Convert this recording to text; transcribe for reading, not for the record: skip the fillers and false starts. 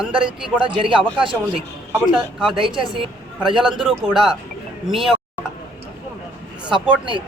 అందరికీ కూడా జరిగే అవకాశం ఉంది. కాబట్టి దయచేసి ప్రజలందరూ కూడా మీ యొక్క సపోర్ట్ని.